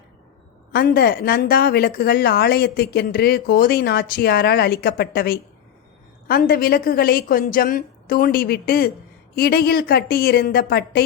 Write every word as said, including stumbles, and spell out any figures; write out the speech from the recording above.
அந்த நந்தா விளக்குகள் ஆலயத்துக்கென்று கோதை நாச்சியாரால் அளிக்கப்பட்டவை. அந்த விளக்குகளை கொஞ்சம் தூண்டிவிட்டு இடையில் கட்டியிருந்த பட்டை.